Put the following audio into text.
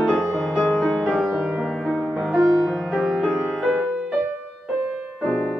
(no speech)